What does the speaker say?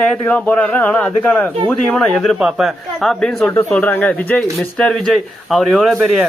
நியாயத்துக்கு தான் போராடுறேன், ஆனா அதுக்கான ஊதியமும் நான் எதிர்பார்ப்பேன் அப்படின்னு சொல்லிட்டு சொல்றாங்க. விஜய், மிஸ்டர் விஜய், அவர் எவ்வளவு பெரிய